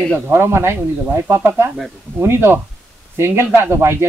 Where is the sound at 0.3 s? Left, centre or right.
Right.